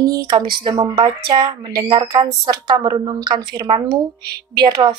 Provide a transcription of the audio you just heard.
Ini kami sudah membaca, mendengarkan, serta merenungkan firman-Mu. Biarlah